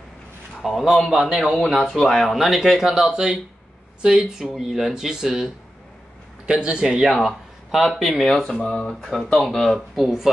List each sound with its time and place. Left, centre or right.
0.9 s speech: centre
1.2 s speech: centre
1.5 s speech: centre
6.4 s a man's voice: centre
6.9 s speech: centre
9.3 s speech: centre
9.8 s speech: centre